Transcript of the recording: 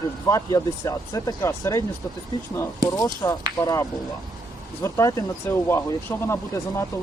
2,50. Це така середньостатистична хороша парабола. Звертайте на це увагу. Якщо вона буде занадто